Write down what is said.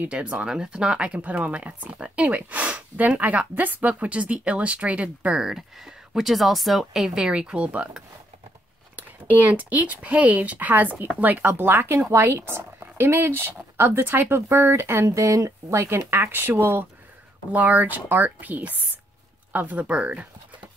Dibs on them. If not, I can put them on my Etsy. But anyway, then I got this book, which is The Illustrated Bird, which is also a very cool book. And each page has like a black and white image of the type of bird and then like an actual large art piece of the bird.